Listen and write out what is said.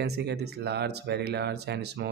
You can see that this large, very large and small.